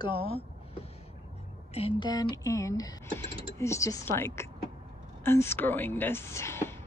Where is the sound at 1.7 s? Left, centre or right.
Left.